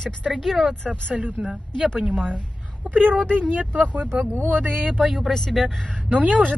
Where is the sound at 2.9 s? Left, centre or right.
Right.